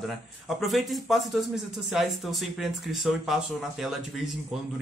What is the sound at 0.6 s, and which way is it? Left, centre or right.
A man's voice, centre.